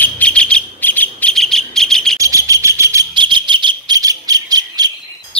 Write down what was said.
(no speech)